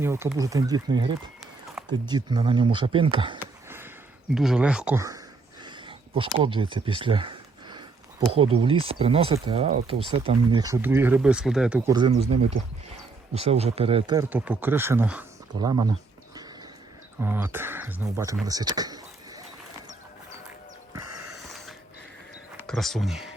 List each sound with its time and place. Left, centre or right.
0.0 s speech: centre
5.6 s a sound: centre
8.3 s speech: centre
15.6 s a sound: centre
17.2 s speech: centre
21.0 s snort: right
21.3 s wheeze: centre
22.5 s speech: centre